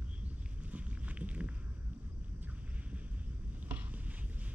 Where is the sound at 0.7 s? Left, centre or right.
Right.